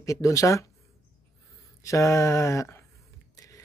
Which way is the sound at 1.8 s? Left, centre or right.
Left.